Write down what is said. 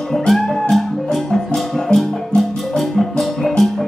(no speech)